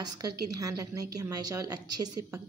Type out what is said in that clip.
खास करके ध्यान रखना है कि हमारे चावल अच्छे से पक।